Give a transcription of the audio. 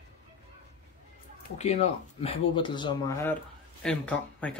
وكاينه محبوبه الجماهير MK.